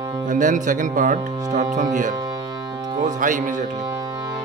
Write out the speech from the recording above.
And then second part starts from here. It goes high immediately.